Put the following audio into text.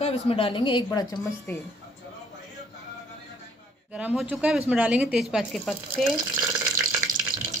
अब इसमें डालेंगे 1 बड़ा चम्मच तेल। गरम हो चुका है। अब इसमें डालेंगे तेज़पात के पत्ते।